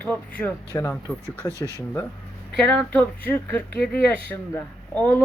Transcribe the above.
Topçu. Kenan Topçu kaç yaşında? Kenan Topçu 47 yaşında. Oğlum.